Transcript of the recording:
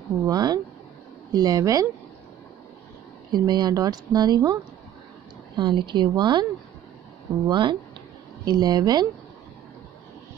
1 11। फिर मैं यहाँ डॉट्स बना रही हूँ, यहाँ लिखिए 1 1 11।